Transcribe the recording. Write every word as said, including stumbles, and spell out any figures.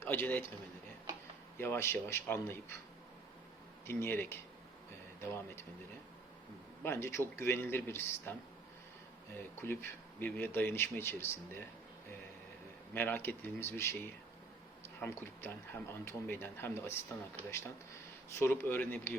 Acele etmemeleri, yavaş yavaş anlayıp dinleyerek e, devam etmeleri. Bence çok güvenilir bir sistem. E, kulüp birbirine dayanışma içerisinde e, merak ettiğimiz bir şeyi hem kulüpten hem Anton Bey'den hem de asistan arkadaştan sorup öğrenebiliyoruz.